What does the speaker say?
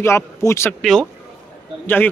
आप पूछ सकते हो जाके।